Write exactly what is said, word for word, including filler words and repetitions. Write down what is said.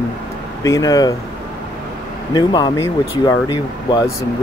Being a new mommy, which you already was, and